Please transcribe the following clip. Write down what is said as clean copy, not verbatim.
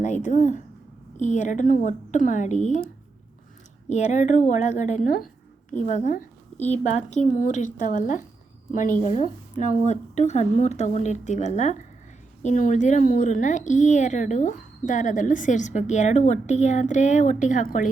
ಇದು ಈ ಎರಡನ್ನು ಒಟ್ಟು ಮಾಡಿ ಎರಡರ ಒಳಗಡೆನೂ ಇವಾಗ ಈ ಬಾಕಿ ಮೂರು ಇರ್ತಾವಲ್ಲ ಮಣಿಗಳು, ನಾವು ಒಟ್ಟು 13 ತೊಗೊಂಡಿರ್ತೀವಲ್ಲ, ಇನ್ನು ಉಳಿದಿರೋ ಮೂರನ್ನ ಈ ಎರಡು ದಾರದಲ್ಲೂ ಸೇರಿಸ್ಬೇಕು. ಎರಡು ಒಟ್ಟಿಗೆ ಆದರೆ ಒಟ್ಟಿಗೆ ಹಾಕ್ಕೊಳ್ಳಿ.